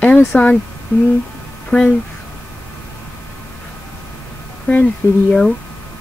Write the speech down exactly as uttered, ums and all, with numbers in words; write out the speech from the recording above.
Amazon Prime Prime Video.